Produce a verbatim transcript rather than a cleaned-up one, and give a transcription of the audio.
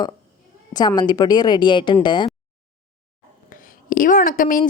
ചമ്മന്തിപ്പൊടി റെഡി ആയിട്ടുണ്ട്. ഈ ഉണക്കമീൻ.